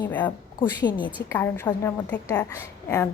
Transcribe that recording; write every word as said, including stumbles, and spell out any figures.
কষিয়ে নিয়েছি, কারণ সজনার মধ্যে একটা।